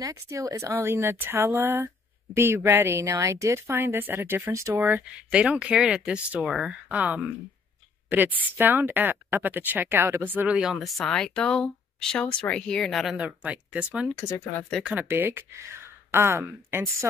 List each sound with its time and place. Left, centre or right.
0.0 s a woman's voice: right
5.3 s speech: centre
6.4 s speech: centre
6.9 s a woman's voice: right
10.6 s speech: centre
13.0 s speech: centre
13.4 s speech: centre
14.1 s speech: left
14.8 s speech: centre
15.0 s speech: right